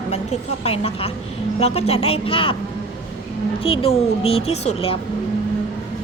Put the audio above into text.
บันทึกเข้าไปนะคะ เราก็จะได้ภาพ ที่ดูดีที่สุดแล้ว